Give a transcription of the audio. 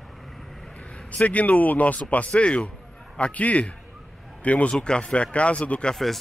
Seguindo o nosso passeio, aqui temos o café Casa do Cafezinho.